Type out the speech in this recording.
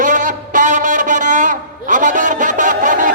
একটাও নড়বে না। আমাদের যত।